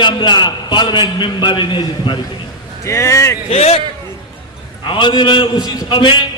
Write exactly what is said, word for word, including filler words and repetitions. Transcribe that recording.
আমরা পার্লামেন্ট মেম্বারে নিয়ে যেতে পারি কিনা। ঠিক ঠিক। আমাদের উচিত হবে।